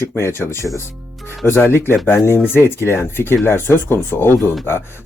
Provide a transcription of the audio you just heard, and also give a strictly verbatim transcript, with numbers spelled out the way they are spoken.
Çıkmaya çalışırız. Özellikle benliğimizi etkileyen fikirler söz konusu olduğunda.